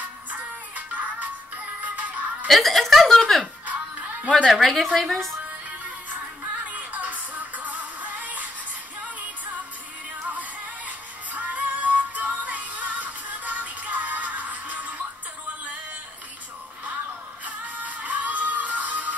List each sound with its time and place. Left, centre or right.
0.3 s music: right
2.4 s speech: centre
3.6 s music: right
4.5 s speech: centre
6.6 s music: right
10.9 s music: right
17.5 s music: right